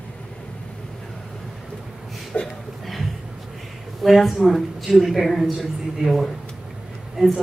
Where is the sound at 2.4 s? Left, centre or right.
Centre.